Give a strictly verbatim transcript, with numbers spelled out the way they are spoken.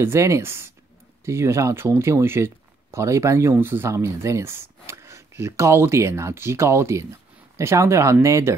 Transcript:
Zenith，这基本上从天文学跑到一般用字上面，zenith 就是高点啊，极高点。那相对来说，nadir。